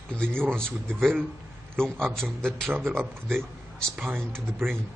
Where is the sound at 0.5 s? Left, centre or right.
Centre.